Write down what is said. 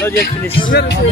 Not yet finished.